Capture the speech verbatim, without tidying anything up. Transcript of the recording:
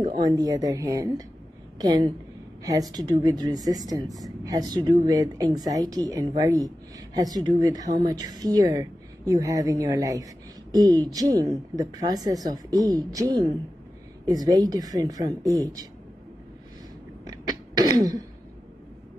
On the other hand, can has to do with resistance, has to do with anxiety and worry, has to do with how much fear you have in your life. Aging, the process of aging, is very different from age.